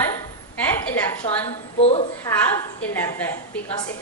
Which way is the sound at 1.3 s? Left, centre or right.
Centre.